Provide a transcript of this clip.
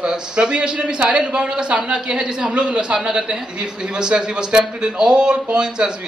Us. प्रभु यीशु ने भी सारे लुभावनों का सामना किया है जैसे हम लोग सामना करते हैं। He was tempted in all points as we